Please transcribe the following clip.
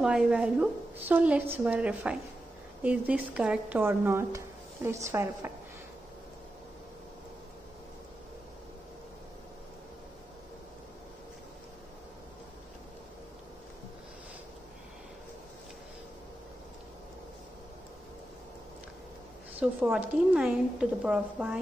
Y value. So let's verify, is this correct or not? Let's verify. So 49 to the power of y.